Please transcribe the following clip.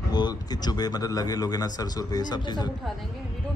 वो कि चुभे मतलब लगे लोगे ना सर सुर पे, ये सब चीज़ें उठा देंगे।